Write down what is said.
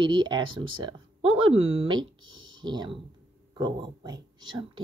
Petey asked himself. What would make him go away? Something.